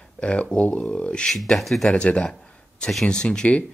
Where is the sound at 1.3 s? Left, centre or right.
Centre.